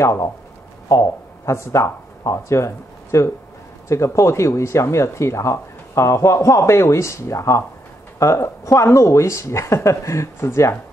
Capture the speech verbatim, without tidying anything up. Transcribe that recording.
容。哦，他知道，哦，就就这个破涕为笑，没有涕了哈，啊，化化悲为喜了哈，呃，化怒为喜，是这样。